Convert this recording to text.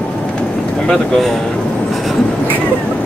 I'm about to go home.